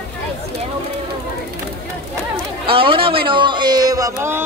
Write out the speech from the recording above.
Ahora, bueno, vamos.